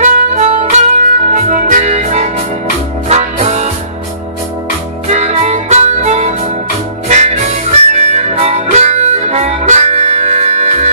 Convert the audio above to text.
(no speech)